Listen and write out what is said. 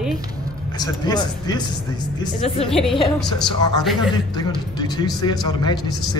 So this is a video. So are they going to do two sets? I would imagine this is set.